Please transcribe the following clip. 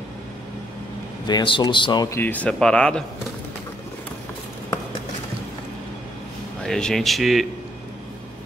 Vem a solução aqui separada. Aí a gente